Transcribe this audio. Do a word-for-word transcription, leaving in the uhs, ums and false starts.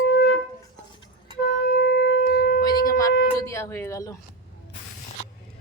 ওইদিকে মার পুজো দেওয়া হয়ে গেল।